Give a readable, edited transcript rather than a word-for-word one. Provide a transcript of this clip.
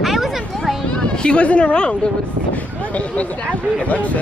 I wasn't playing on it. He wasn't around. It was.